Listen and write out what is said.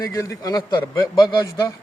Geldik, anahtar bagajda.